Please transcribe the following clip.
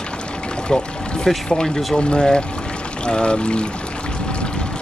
I've got fish finders on there.